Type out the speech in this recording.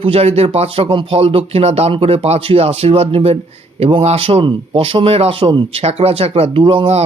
পূজারীদের 5 রকম ফল দক্ষিণা দান করে পা ছুঁয়ে আশীর্বাদ নেবেন এবং আসন, পশমের আসন, ছ্যাকড়া ছ্যাকড়া দুরঙা।